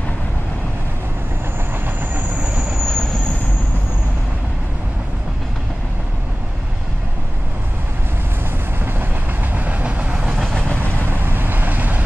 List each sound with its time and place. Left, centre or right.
2.4 s train: centre
2.8 s vehicle: centre
9.7 s train: right
10.8 s vehicle: right